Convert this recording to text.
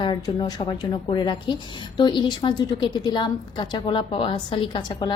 জন্য সবার জন্য করে রাখি। তো ইলিশ মাছ দুটো কেটে দিলাম, কাঁচা কলা, পাঁচালি কাঁচা কলা।